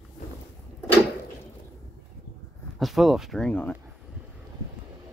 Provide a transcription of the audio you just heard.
Let's put a little string on it.